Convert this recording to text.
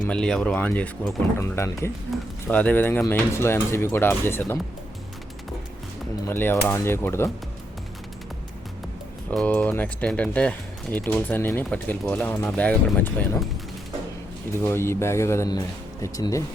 మళ్ళీ ఎవరు ఆన్ చేసుకోకుండా ఉండడానికి. సో అదేవిధంగా మెయిన్స్లో ఎంసీబీ కూడా ఆఫ్ చేసేద్దాం, మళ్ళీ ఎవరు ఆన్ చేయకూడదు. సో నెక్స్ట్ ఏంటంటే ఈ టూల్స్ అన్నీ పట్టుకెళ్ళిపోవాలి. నా బ్యాగ్ అక్కడ మర్చిపోయాను. ఇదిగో ఈ బ్యాగే కదండి తెచ్చింది.